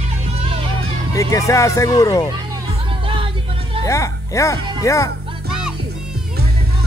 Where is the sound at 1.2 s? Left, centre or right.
Centre.